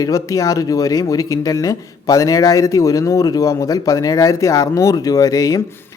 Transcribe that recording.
76 രൂപ വരെയും ഒരു ക്വിന്റലിന് 17,100 രൂപ മുതൽ 17,600 രൂപ വരെയും.